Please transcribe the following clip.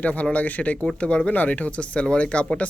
ভালো লাগে সেটাই করতে পারবেন। আর এটা হচ্ছে সালোয়ারের কাপড়টা।